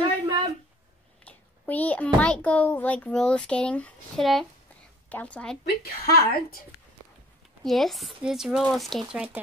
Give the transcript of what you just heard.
We might go like roller skating today, outside. We can't. Yes, there's roller skates right there.